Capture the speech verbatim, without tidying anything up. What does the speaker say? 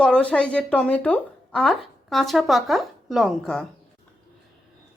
বড় সাইজের টমেটো আর কাঁচা পাকা লঙ্কা।